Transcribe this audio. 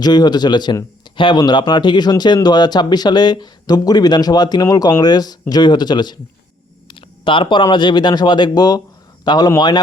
জয়ী হতে চলেছেন। হ্যাঁ বন্ধুরা, আপনারা ঠিকই শুনছেন, 2026 সালে ধূপগুড়ি বিধানসভা তৃণমূল কংগ্রেস জয়ী হতে চলেছেন। তারপর আমরা যে বিধানসভা দেখব তা হলো।